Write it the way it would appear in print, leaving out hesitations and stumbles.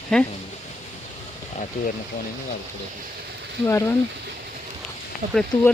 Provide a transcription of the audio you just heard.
હે? આ તુવેરનું પાણી નહીં વાળવું પડે. વારવાનું આપણે તુવર.